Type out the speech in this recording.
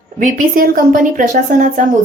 BPCL company प्रशासनाचा.